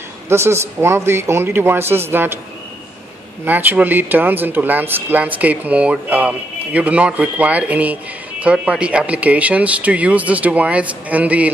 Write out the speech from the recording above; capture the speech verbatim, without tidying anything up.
This is one of the only devices that naturally turns into lands- landscape mode. Um, you do not require any third-party applications to use this device in the